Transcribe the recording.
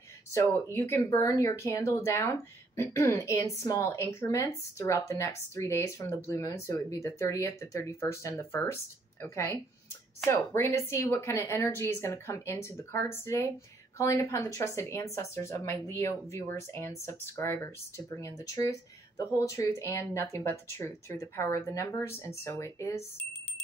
So you can burn your candle down in small increments throughout the next 3 days from the blue moon. So it would be the 30th, the 31st, and the 1st. Okay. So we're going to see what kind of energy is going to come into the cards today. Calling upon the trusted ancestors of my Leo viewers and subscribers to bring in the truth, the whole truth, and nothing but the truth through the power of the numbers. And so it is.